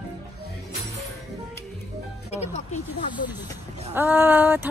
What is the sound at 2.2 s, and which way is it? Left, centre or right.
Speech, left.